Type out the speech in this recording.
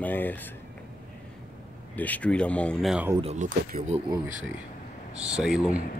Mass. The street I'm on now, hold up, look up here. What we say? Salem.